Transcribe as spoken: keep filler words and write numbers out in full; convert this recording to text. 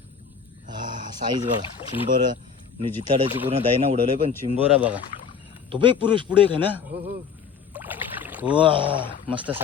हा साईज बघा चिंबोरा. मी जिताडाची पूर्ण दायना उडवलंय, पण चिंबोरा बघा. तो बघ पुरुष पुढे एक आहे ना. हो हो. वा, मस्त.